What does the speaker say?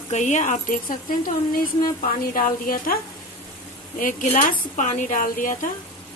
गई है, आप देख सकते हैं। तो हमने इसमें पानी डाल दिया था, एक गिलास पानी डाल दिया था।